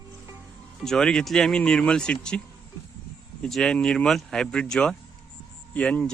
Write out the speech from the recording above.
ज्वारी घेतली आम्ही निर्मल सीडची, जी आहे निर्मल हायब्रिड ज्वार.